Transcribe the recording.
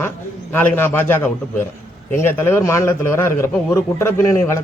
நாளைக்கு நான் பாஜக விட்டு போயிடுறேன். எங்கள் தலைவர் மாநில தலைவராக இருக்கிறப்ப ஒரு குற்றப்பின்னணி வழக்கு.